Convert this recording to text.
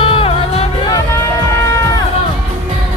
I love you.